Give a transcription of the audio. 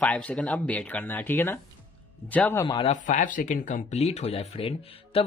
5 second अब wait करना है, ठीक है ना। जब हमारा 5 सेकंड कंप्लीट हो जाए फ्रेंड, तब